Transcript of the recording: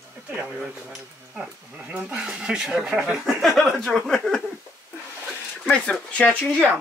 E togliamo questo. Ah, non c'è ragione. Maestro, ci accingiamo.